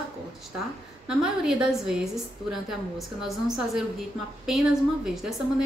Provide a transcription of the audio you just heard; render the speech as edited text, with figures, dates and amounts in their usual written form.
Acordes, tá? Na maioria das vezes, durante a música, nós vamos fazer o ritmo apenas uma vez, dessa maneira.